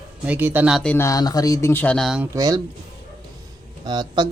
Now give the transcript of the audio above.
Makikita natin na naka-reading siya ng 12. At pag